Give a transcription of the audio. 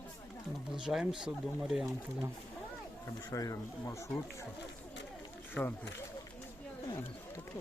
Наближаємося до Маріамполя. Там ще є маршрут, що? Що там пише? То.